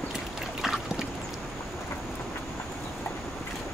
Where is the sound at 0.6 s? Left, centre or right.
Centre.